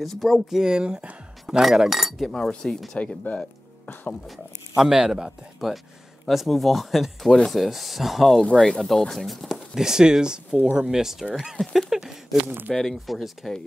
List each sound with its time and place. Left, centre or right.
0.0 s speech: centre
0.6 s speech: centre
2.3 s speech: centre
3.3 s speech: left
4.3 s speech: centre
4.9 s speech: centre
5.6 s speech: centre
9.8 s speech: centre
12.4 s speech: right
12.7 s speech: centre